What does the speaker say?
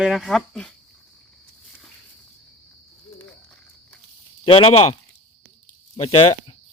เลยนะครับ เจอแล้วบ่ บ่เจอ